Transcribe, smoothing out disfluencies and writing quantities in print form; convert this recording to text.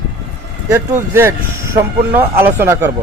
A to Z সম্পূর্ণ আলোচনা করব।